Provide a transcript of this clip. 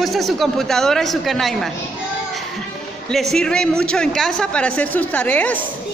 Gusta su computadora y su canaima? ¿Le sirve mucho en casa para hacer sus tareas?